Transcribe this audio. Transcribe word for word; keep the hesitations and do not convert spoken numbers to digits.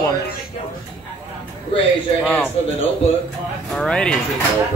One. Raise your hands for the notebook. Alrighty.